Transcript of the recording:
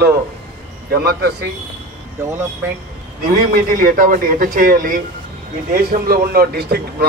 Democracy, development, review మీటింగ్లు ఎటువంటి ఎట చేయాలి, ఈ దేశంలో ఉన్న డిస్ట్రిక్ట్.